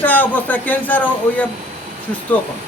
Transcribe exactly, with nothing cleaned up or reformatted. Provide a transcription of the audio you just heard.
অবস্থা ক্যান্সার হইয়া সুস্থ এখন।